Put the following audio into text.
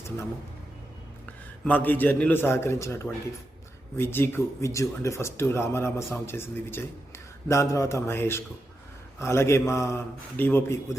చేస్తున్నాము. మాకు ఈ జర్నీలో సహకరించినటువంటి విజ్జు అంటే ఫస్ట్ రామరామ సాంగ్ చేసింది విజయ్, దాని తర్వాత మహేష్కు, అలాగే మా డిఓపి.